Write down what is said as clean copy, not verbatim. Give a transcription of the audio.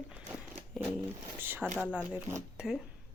এই সাদা লালের মধ্যে।